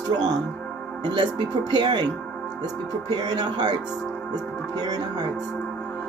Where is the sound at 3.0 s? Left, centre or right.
Right.